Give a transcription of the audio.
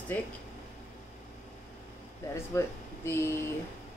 Stick. That is what the